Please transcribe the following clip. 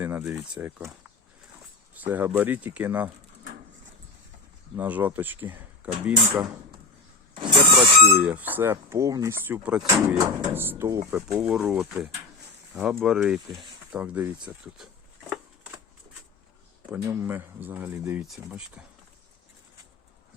Дивіться, яка. Все габаритики на жаточки, кабінка. Все працює, все повністю працює. Стопи, повороти, габарити. Так, дивіться тут. По ньому ми взагалі, дивіться, бачите.